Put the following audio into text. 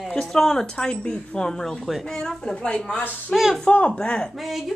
Just throw on a tight beat for him real quick. Man, I'm finna play my shit. Man, fall back. Man, you.